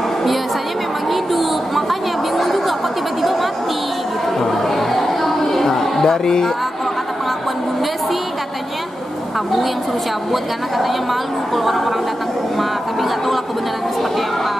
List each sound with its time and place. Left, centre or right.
1.9 s chatter: centre
4.9 s a sound: centre
6.0 s speech: centre